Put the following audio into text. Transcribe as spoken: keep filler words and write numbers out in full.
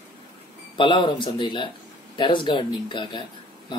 பல்லாவரம் சந்தையில் டெரஸ் கார்டனிங்காக நான்.